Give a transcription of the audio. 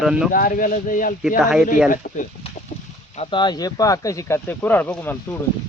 मित्रांनो, गारव्याला जर याल त्याला इथं आहेत याल. खातं. आता हे पहा कशी खाते, कुऱ्हाड बघू मला तोडून.